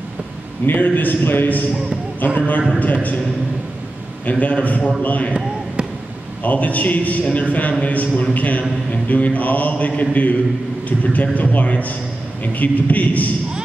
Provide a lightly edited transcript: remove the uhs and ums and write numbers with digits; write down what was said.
Near this place, under my protection and that of Fort Lyon. All the chiefs and their families were in camp and doing all they could do to protect the whites and keep the peace.